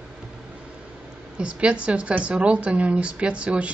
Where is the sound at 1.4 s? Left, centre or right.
Centre.